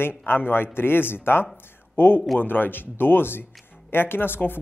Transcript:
Tem a MIUI 13, tá? Ou o Android 12, é aqui nas configurações.